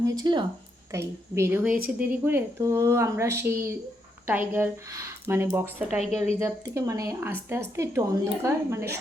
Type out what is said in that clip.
হয়েছিল, তাই বেরো হয়েছে দেরি করে। তো আমরা সেই টাইগার মানে বক্সা টাইগার রিজার্ভ থেকে মানে আস্তে আস্তে একটু অন্ধকার মানে।